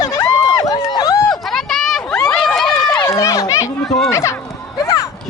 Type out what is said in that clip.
잘한다. 자, 지금부터.